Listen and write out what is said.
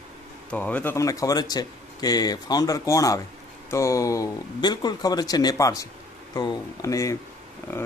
તો હવે તો તમને ખબર જ છે કે ફાઉન્ડર કોણ આવે, તો બિલકુલ ખબર જ છે, નેપાળ છે. તો અને.